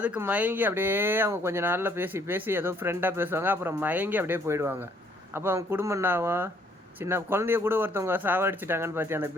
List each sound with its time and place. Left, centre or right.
0.0 s speech: centre